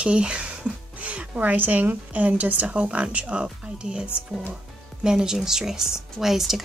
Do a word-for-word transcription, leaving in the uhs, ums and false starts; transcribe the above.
Writing, and just a whole bunch of ideas for managing stress, ways to